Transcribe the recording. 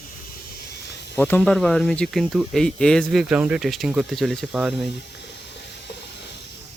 প্রথমবার power music কিন্তু এই এএসবি গ্রাউন্ডে টেস্টিং করতে চলেছে পাওয়ার মিউজিক।